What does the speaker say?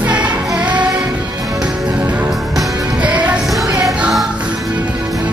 Teraz czuję moc.